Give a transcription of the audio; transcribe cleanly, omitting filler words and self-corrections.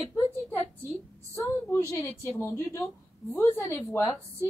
Et petit à petit, sans bouger l'étirement du dos, vous allez voir si